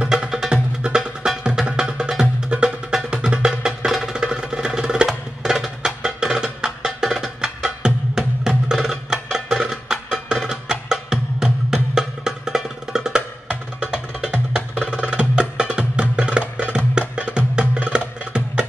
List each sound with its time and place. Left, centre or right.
0.1 s music: centre